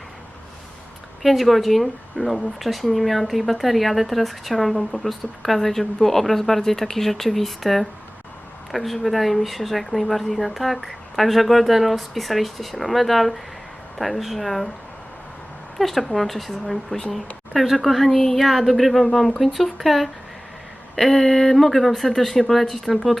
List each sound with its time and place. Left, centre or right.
1.2 s speech: centre
15.8 s speech: centre